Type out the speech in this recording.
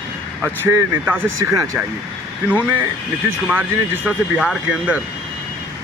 अच्छे नेता से सीखना चाहिए। जिन्होंने नीतीश कुमार जी ने जिस तरह से बिहार के अंदर।